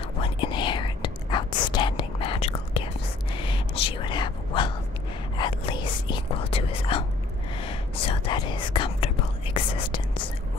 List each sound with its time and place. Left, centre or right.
0.2 s whispering: centre